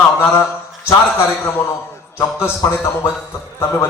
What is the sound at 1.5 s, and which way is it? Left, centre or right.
A man's voice, left.